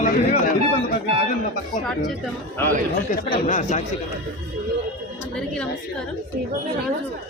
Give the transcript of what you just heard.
Start చేద్దాం. అందరికీ నమస్కారం. ఈరోజు